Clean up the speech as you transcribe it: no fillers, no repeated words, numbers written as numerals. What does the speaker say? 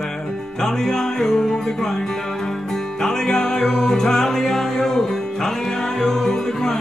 Tally-i-oh, the grinder. Tally-i-oh, tally-i-oh, tally-i-oh, the grinder.